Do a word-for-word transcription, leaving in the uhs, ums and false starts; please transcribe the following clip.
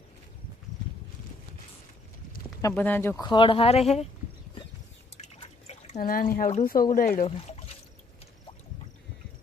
આ બધા જો ખડ હારે હે અને આની હાવ ડૂસો ઉડાડ્યો હે.